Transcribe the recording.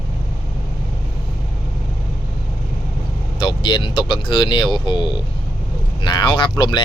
ตกเย็นตกกลางคืนนี่โอ้โห หนาวครับลมแรง